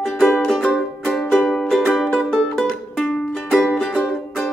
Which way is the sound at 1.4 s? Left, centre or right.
Centre.